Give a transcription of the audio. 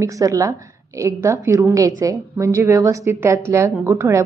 मिक्सरला एकदा फिरवून घ्यायचं आहे, म्हणजे व्यवस्थित त्यातल्या गुठळ्या.